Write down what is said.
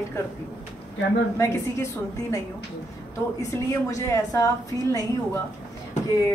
करती हूँ, मैं किसी की सुनती नहीं हूँ, तो इसलिए मुझे ऐसा फील नहीं हुआ कि।